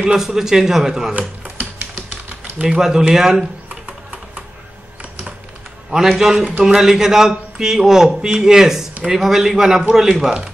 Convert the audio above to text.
এগুলো শুধু চেঞ্জ হবে তোমাদের। লিখবা ধুলিয়ান। অনেকজন তোমরা লিখে দাও PO PS, এইভাবে লিখবা না, পুরো লিখবা।